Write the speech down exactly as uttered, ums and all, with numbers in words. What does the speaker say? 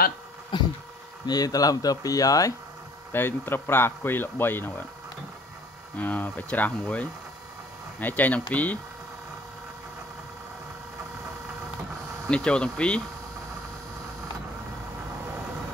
នេះត្រឡប់ទៅពីរហើយតែត្រូវប្រាគុយល្បីណាបាទអឺបច្រាស់មួយហើយចេញទាំងពីរនេះចូលទាំងពីរ។